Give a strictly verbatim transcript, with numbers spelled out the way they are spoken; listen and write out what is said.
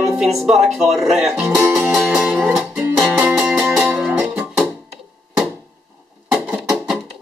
Finns bara kvar rök.